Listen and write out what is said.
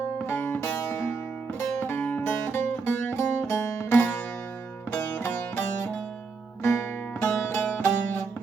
(no speech)